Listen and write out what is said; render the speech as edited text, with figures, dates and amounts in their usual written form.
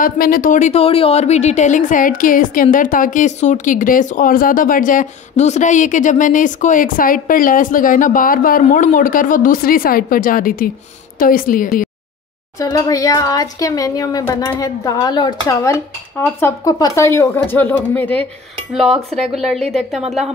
मैंने थोड़ी थोड़ी और भी डिटेलिंग्स ऐड की है इसके अंदर ताकि इस सूट की ग्रेस और ज़्यादा बढ़ जाए। दूसरा ये कि जब मैंने इसको एक साइड पर लेस लगाई ना, बार बार मुड़ मुड़ कर वो दूसरी साइड पर जा रही थी, तो इसलिए। चलो भैया, आज के मेन्यू में बना है दाल और चावल। आप सबको पता ही होगा जो लोग मेरे व्लॉग्स रेगुलरली देखते हैं, मतलब।